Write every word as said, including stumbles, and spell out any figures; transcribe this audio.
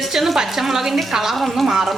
Just ഒന്ന് പച്ചമുളകിന്റെ കളറൊന്ന് മാറും.